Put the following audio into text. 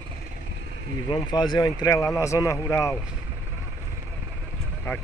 E vamos fazer uma entrega lá na zona rural.